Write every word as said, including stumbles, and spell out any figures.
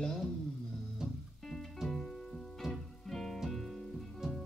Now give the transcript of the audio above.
L'âme.